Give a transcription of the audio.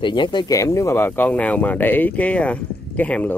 Thì nhắc tới kẽm, nếu mà bà con nào mà để ý cái hàm lượng.